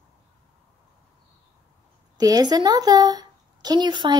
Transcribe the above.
There's another. Can you find